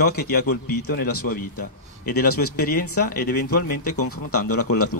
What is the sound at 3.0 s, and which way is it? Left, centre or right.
Speech, left.